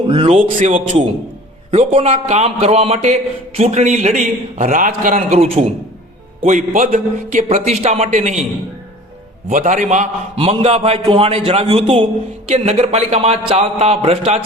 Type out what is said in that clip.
લોકસેવક છું. લોકોના કામ કરવા માટે ચૂંટણી લડી રાજકારણ કરું છું, કોઈ પદ કે પ્રતિષ્ઠા માટે નહીં. વધારેમાં મંગાભાઈ ચૌહાણે જણાવ્યું હતું કે નગરપાલિકામાં ચાલતા ભ્રષ્ટાચાર.